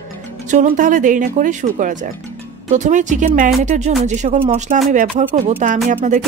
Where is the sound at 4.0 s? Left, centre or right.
Right.